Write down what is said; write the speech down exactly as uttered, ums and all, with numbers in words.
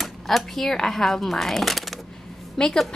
Up here I have my makeup.